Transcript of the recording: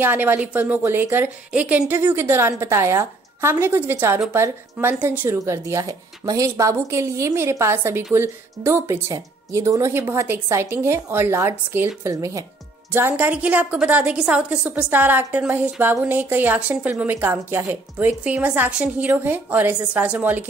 आने वाली फिल्मों को लेकर एक इंटरव्यू के दौरान बताया, हमने कुछ विचारों पर मंथन शुरू कर दिया है। महेश बाबू के लिए मेरे पास अभी कुल 2 पिच हैं। ये दोनों ही बहुत एक्साइटिंग है और लार्ज स्केल फिल्में हैं। जानकारी के लिए आपको बता दें कि साउथ के सुपरस्टार एक्टर महेश बाबू ने कई एक्शन फिल्मों में काम किया है। वो एक famous action hero है और SS Rajamouli की।